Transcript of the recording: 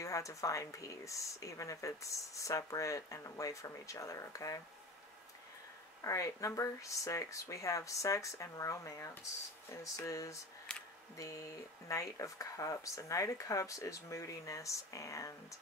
You have to find peace, even if it's separate and away from each other, okay? Alright, number 6, we have sex and romance. This is the Knight of Cups. The Knight of Cups is moodiness and